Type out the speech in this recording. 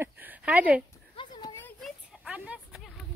Hadi. Hasan oraya git. Anne.